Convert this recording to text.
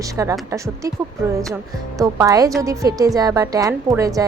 পরিষ্কার রাখাটা সত্যিই খুব প্রয়োজন। তো পায়ে যদি ফেটে যায় বা ট্যান পড়ে যায়।